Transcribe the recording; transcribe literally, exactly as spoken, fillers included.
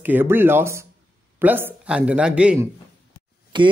Cable loss plus antenna gain.